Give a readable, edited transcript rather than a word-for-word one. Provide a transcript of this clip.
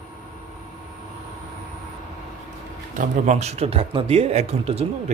আমরা মাংসটা ঢাকনা দিয়ে 1 ঘন্টার জন্য।